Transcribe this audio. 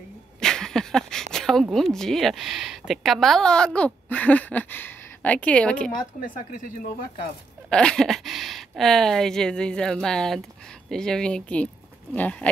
De algum dia. Tem que acabar logo. Aqui, aqui. Quando O mato começar a crescer de novo, acaba. Ai, Jesus amado. Deixa eu vir aqui.